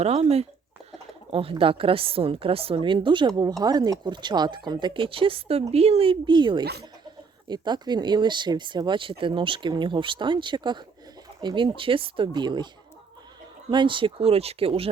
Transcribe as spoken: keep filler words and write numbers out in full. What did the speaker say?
Рами. Ох, да, красун, красун. Він дуже був гарний курчатком, такий чисто білий-білий. І так він і лишився. Бачите, ножки в нього в штанчиках, і він чисто білий. Менші курочки вже.